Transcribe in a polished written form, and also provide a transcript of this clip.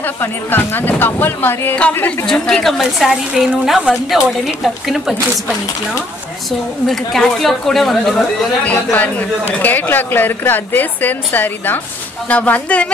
பண்ணிருக்காங்க. அந்த கம்மல் மாதிரியே. கம்மல், ஜும்கி கம்மல் சாரி வேணும்னா வந்து உடனே டக்குன்னு பர்ச்சேஸ் பண்ணிக்கலாம். ஸோ உங்களுக்கு கேட்லாக் கூட வந்துடும். பாருங்க, கேட்லாக்ல இருக்கிற அதே சேம் சாரி தான். நான் வந்ததுமே.